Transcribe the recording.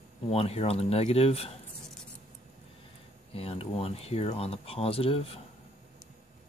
One here on the negative and one here on the positive.